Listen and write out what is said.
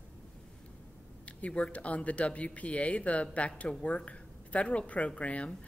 He worked on the WPA, the Back to Work federal program.